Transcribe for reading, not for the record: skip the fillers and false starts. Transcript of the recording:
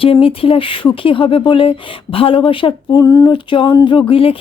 যে মিথিলা সুখী হবে বলে ভালোবাসার পূর্ণ চন্দ্র গিলে।